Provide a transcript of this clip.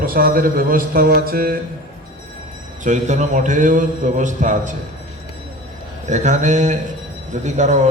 প্রসাদের ব্যবস্থাও আছে, চৈতন্য মঠেও ব্যবস্থা আছে। এখানে যদি কারো।